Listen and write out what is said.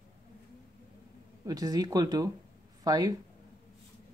which is equal to 5.